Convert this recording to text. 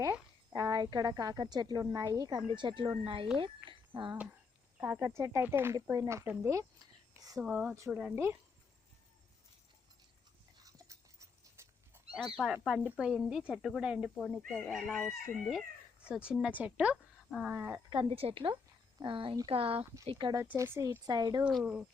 ఇక్కడ కాకర చెట్లు ఉన్నాయి, కంది చెట్లు ఉన్నాయి. కాకర చెట్టు అయితే ఎండిపోయినట్టుంది. సో చూడండి, పండిపోయింది చెట్టు కూడా ఎండిపోనికి ఎలా వస్తుంది. సో చిన్న చెట్టు, కంది చెట్లు. ఇంకా ఇక్కడ వచ్చేసి ఇటు సైడు.